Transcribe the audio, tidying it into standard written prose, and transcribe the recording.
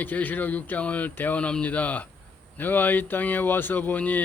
계시록 6장을 대언합니다. 내가 이 땅에 와서 보니.